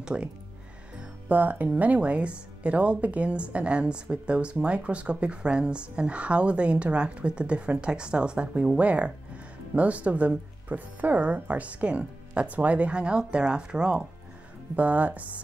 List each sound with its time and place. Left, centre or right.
0.0 s speech: right
1.3 s speech: right; by 14.0 s centre
14.8 s speech: right